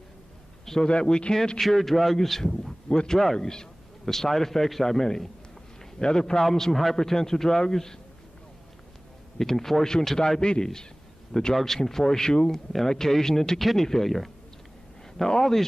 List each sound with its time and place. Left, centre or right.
0.8 s speech: left
1.6 s a man's voice: centre
2.9 s speech: left
3.3 s a man's voice: centre
7.0 s speech: centre
9.4 s a man's voice: centre